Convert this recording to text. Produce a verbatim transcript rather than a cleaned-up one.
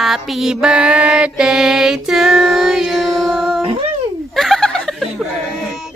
Happy birthday to you.